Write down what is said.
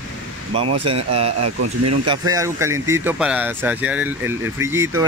Vamos a consumir un café, algo calientito para saciar el frillito.